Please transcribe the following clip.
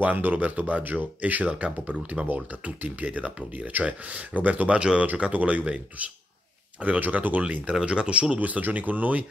Quando Roberto Baggio esce dal campo per l'ultima volta, tutti in piedi ad applaudire. Cioè, Roberto Baggio aveva giocato con la Juventus, aveva giocato con l'Inter, aveva giocato solo due stagioni con noi.